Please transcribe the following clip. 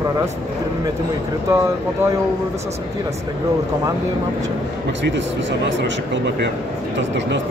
Prarast, pirmi metimai krito ir po to jau visas rungtynės lengviau ir komandai, ir man pačiam. Maksvytis visą vasarą šiaip kalba apie tas dažnas.